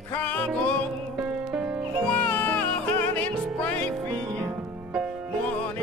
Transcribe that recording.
Chicago, one in Springfield, one.